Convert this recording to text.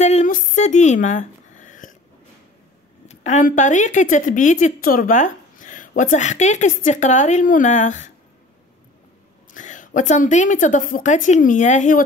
المستديمة عن طريق تثبيت التربة وتحقيق استقرار المناخ وتنظيم تدفقات المياه.